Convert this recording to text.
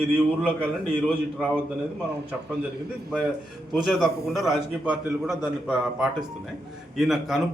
మీరు ఈ ఊర్లోకి వెళ్ళండి, ఈ రోజు ఇటు రావద్దు అనేది మనం చెప్పడం జరిగింది. తూచా తప్పకుండా రాజకీయ పార్టీలు కూడా దాన్ని పాటిస్తున్నాయి. ఈయన.